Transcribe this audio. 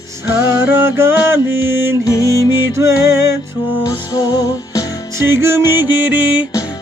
살아가는 힘이 돼줘서 지금 이 길이.